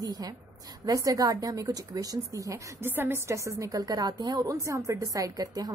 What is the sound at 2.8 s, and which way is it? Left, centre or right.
A woman's voice, right.